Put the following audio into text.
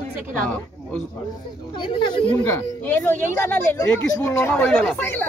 से खिला दो। स्पून का ये लो, यही वाला ले लो। एक ही स्पून लो ना, वही वाला।